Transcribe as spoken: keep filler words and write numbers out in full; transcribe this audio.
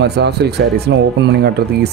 Soft silk சாரீஸ்லாம் open பண்ணி காட்டுறதுக்கு.